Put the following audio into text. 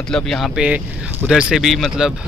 मतलब यहाँ पे उधर से भी मतलब।